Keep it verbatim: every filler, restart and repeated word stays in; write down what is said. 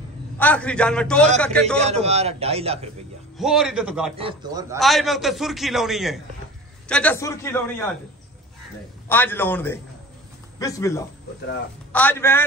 आखिरी जानवर टोर करके टोर तो ढाई लाख रुपया। होर इधर तो घाट। इस तोर घाट। आज मैं उत्ते सुर्खी लाउनी है चाचा, सुर्खी लाउनी अज। अज लाउण दे। बिस्मिल्लाह। पुत्रा। आज मैं।